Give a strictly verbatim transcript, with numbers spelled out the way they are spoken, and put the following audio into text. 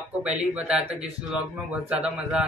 आपको पहले ही बताया था कि इस व्लॉग में बहुत ज़्यादा मज़ा।